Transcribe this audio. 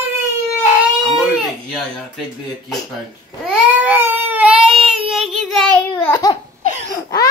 Amma will take. Yeah, take the key pant.